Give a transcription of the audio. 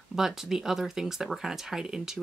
But the other things that were kind of tied into